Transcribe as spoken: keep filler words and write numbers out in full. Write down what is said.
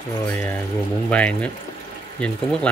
Rồi rùa bụng vàng nữa, nhìn cũng rất là.